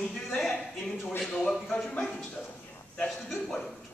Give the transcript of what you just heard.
You do that, inventories go up because you're making stuff again. That's the good way inventory.